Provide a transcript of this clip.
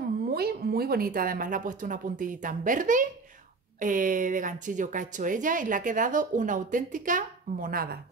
Muy, muy bonita. Además le ha puesto una puntillita en verde de ganchillo que ha hecho ella y le ha quedado una auténtica monada.